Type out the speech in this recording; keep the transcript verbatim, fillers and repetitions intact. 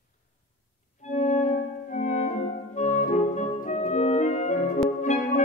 (no speech)